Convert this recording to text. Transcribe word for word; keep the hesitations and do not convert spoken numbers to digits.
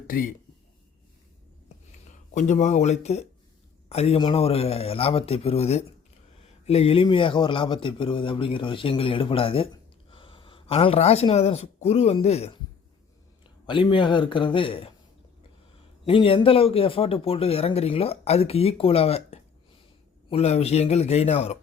வெற்றி. கொஞ்சமாக உழைத்து அதிகமான ஒரு லாபத்தை பெறுவது, இல்லை எளிமையாக ஒரு லாபத்தை பெறுவது அப்படிங்கிற விஷயங்கள் எடுபடாது. ஆனால் ராசிநாதன் குரு வந்து வலிமையாக இருக்கிறது. நீங்கள் எந்த அளவுக்கு எஃபர்ட்டு போட்டு இறங்குறீங்களோ அதுக்கு ஈக்குவலாக உள்ள விஷயங்கள் கெயினாக வரும்.